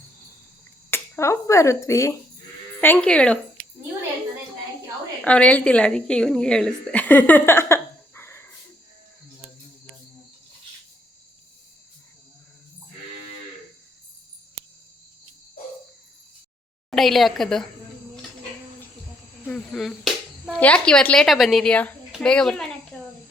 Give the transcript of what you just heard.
ಹಬ್ಬ Ruthvi, thank you ಹೇಳು. ಅವ್ರು ಹೇಳ್ತಿಲ್ಲ, ಅದಕ್ಕೆ ಇವನಿಗೆ ಹೇಳಿಸ್ದೆ. ಡೈಲಿ ಹಾಕೋದು. ಹ್ಞೂ ಹ್ಞೂ ಯಾಕೆ ಇವತ್ತು ಲೇಟಾಗಿ ಬಂದಿದ್ಯಾ? ಬೇಗ.